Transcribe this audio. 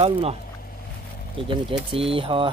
Lub no ces cov niam cov txiv ho.